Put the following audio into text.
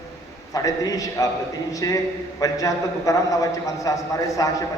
350, आपलं 375 तुकाराम नावाची माणसं असणार आहे, 600.